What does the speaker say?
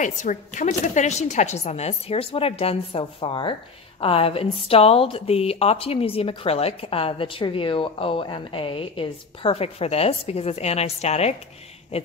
All right, so we're coming to the finishing touches on this. Here's what I've done so far. I've installed the Optium Museum acrylic. The TruView OMA is perfect for this because it's anti-static.